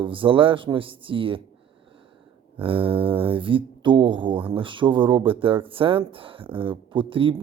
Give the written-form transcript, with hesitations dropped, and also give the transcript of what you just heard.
В залежності від того, на що ви робите акцент, потрібно.